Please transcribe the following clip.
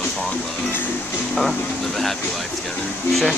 Fall in love. Live a happy life together. Sure.